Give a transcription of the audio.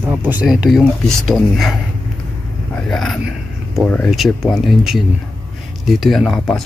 Tapos ito yung piston. Ayan, for HF1 engine. Dito yan nakapasok.